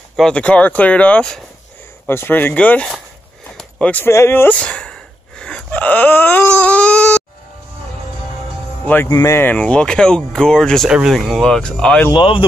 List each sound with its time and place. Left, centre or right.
0.1 s speech: centre
0.4 s speech: centre
2.0 s speech: left
2.5 s speech: centre
4.1 s speech: left
4.6 s a sound: centre
5.7 s baby cry: left
8.8 s speech: left
9.1 s speech: left
9.4 s speech: centre
10.9 s speech: centre
11.1 s speech: centre
12.1 s speech: left